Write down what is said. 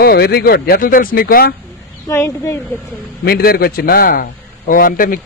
Very good. ఎట్లా తెలుసు నీకు? మా ఇంటి దగ్గరికి వచ్చాను. మీ ఇంటి దగ్గరికి వచ్చిందా? ఓ, అంటే మీకు.